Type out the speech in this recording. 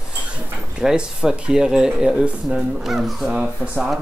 Kreisverkehre eröffnen und Fassaden.